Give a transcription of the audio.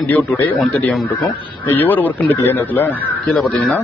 Due today 1:30 AM இருக்கும். Your ஒர்க்குன்னு இருக்கு இல்லையா, இந்த இடத்துல கீழே பார்த்தீங்கன்னா.